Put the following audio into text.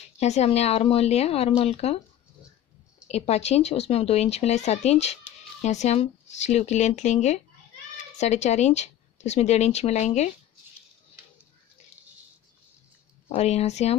यहाँ से हमने आर्म होल लिया, आर्म होल का ये 5 इंच, उसमें हम 2 इंच मिलाए 7 इंच। यहाँ से हम स्लीव की लेंथ लेंगे 4.5 इंच, तो उसमें 1.5 इंच मिलाएंगे और यहाँ से हम।